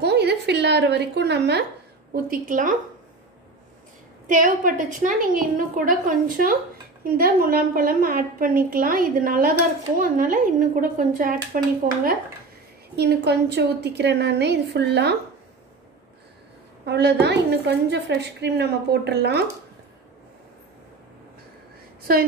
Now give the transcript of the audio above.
இது ஃபில் ஆகிற வரைக்கும் நம்ம ஊற்றிக்கலாம். தேவைப்பட்டுச்சுன்னா நீங்கள் இன்னும் கூட கொஞ்சம் இந்த முலாம்பழம் ஆட் பண்ணிக்கலாம். இது நல்லா தான் இருக்கும், அதனால் இன்னும் கூட கொஞ்சம் ஆட் பண்ணிக்கோங்க. இன்னும் கொஞ்சம் ஊற்றிக்கிறேன் நான். இது ஃபுல்லாக அவ்வளோதான். இன்னும் கொஞ்சம் ஃப்ரெஷ் க்ரீம் நம்ம போட்டுடலாம். ஸோ.